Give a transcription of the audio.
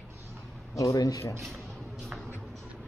Orange siya.